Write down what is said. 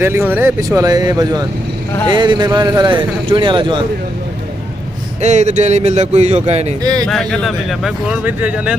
ڈیلی ہوندے نے، پچھوں والا اے جوان۔ اے وی مہمان ہے ساݙا، اے چوݨی والا جوان۔ اے تے ڈیلی ملدا، کوئی جو کائے نہیں۔ میں کݙاں ملیا؟ میں کون ویڈیو جانے۔